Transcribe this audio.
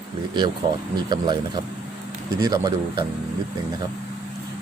หรือเอวคอร์ดมีกำไลนะครับ ทีนี้เรามาดูกันนิดนึงนะครับ